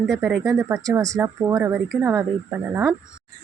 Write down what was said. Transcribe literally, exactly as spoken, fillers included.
இந்த பிறகு அந்த பச்சை வாசலாக போகிற வரைக்கும் நம்ம வெயிட் பண்ணலாம்.